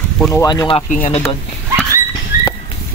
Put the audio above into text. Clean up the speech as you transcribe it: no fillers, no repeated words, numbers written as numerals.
Punuan yung aking ano doon.